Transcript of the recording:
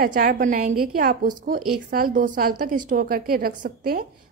अचार बनाएंगे कि आप उसको 1 साल 2 साल तक स्टोर करके रख सकते हैं।